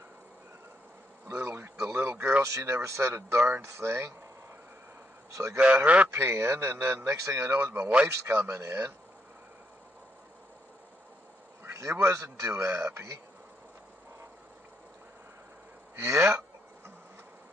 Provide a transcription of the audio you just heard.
The little girl, she never said a darn thing. So I got her peeing, and then next thing I know is my wife's coming in. She wasn't too happy. Yeah.